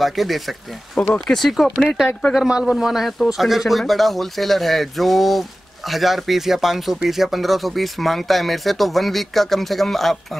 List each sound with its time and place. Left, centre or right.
0.0 s speech: centre
0.9 s speech: centre
1.2 s speech: centre